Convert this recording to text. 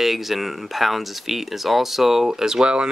Legs and pounds his feet is also as well.